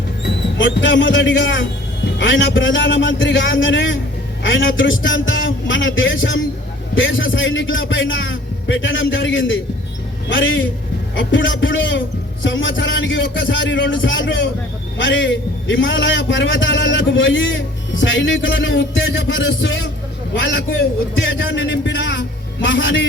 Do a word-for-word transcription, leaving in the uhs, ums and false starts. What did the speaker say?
మొట్టమొదటిగా ఆయన ప్రధానమంత్రి కాగానే ఆయన దృష్టి అంతా మన దేశం, దేశ సైనికుల పైన పెట్టడం జరిగింది. మరి అప్పుడప్పుడు సంవత్సరానికి ఒక్కసారి, రెండు సార్లు మరి హిమాలయ పర్వతాలకు పోయి సైనికులను ఉత్తేజపరుస్తూ వాళ్లకు ఉత్తేజాన్ని నింపిన మహనీయుడు.